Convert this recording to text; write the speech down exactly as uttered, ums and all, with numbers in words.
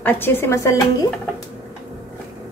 अच्छे से मसल लेंगे।